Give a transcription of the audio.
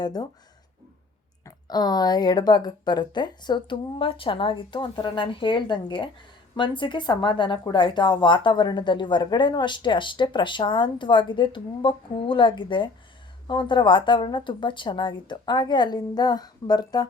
ಅದು ಎಡಭಾಗಕ್ಕೆ ಬರುತ್ತೆ. ಸೊ ತುಂಬ ಚೆನ್ನಾಗಿತ್ತು. ಒಂಥರ ನಾನು ಹೇಳ್ದಂಗೆ ಮನಸ್ಸಿಗೆ ಸಮಾಧಾನ ಕೂಡ ಆಯಿತು ಆ ವಾತಾವರಣದಲ್ಲಿ. ಹೊರ್ಗಡೆನೂ ಅಷ್ಟೇ ಅಷ್ಟೇ ಪ್ರಶಾಂತವಾಗಿದೆ, ತುಂಬ ಕೂಲಾಗಿದೆ, ಒಂಥರ ವಾತಾವರಣ ತುಂಬ ಚೆನ್ನಾಗಿತ್ತು. ಹಾಗೆ ಅಲ್ಲಿಂದ ಬರ್ತಾ.